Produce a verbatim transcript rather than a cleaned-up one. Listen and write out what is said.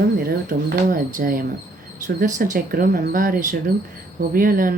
ఇరవై తొమ్మిదవ అధ్యాయము. సుదర్శన చక్రం అంబరీషుడు ఉభయులను.